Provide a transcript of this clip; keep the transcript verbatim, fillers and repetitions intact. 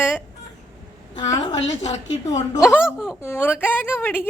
നാളെ വല്ല ചരക്കിട്ട് കൊണ്ടു. മുറുക്കായൊക്കെ പിടിക്കും.